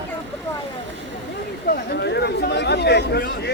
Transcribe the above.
그러니까.